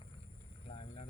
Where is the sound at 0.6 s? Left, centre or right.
Centre.